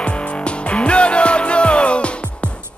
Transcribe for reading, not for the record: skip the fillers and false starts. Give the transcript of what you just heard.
No, no, no.